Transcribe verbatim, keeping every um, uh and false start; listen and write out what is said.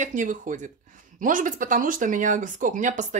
Не выходит. Может быть, потому что меня сколько? У меня постоянно.